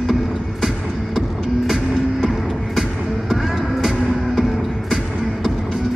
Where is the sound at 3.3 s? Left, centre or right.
Centre.